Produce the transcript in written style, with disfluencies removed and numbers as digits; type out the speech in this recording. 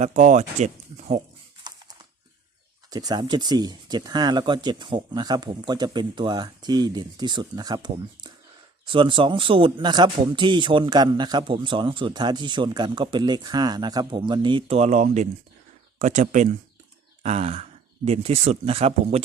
แล้วก็76 73 74 75 แล้วก็ 76 นะครับผมก็จะเป็นตัวที่เด่นที่สุดนะครับผม ส่วน 2 สูตรนะครับผมที่ชนกันนะครับผม2สูตรท้ายที่ชนกันก็เป็นเลข 5 นะครับผมวันนี้ตัวรองเด่น ก็จะเป็น เด่นที่สุดนะครับผมก็